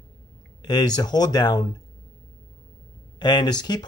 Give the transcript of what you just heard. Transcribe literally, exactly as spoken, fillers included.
is hold down. And just keep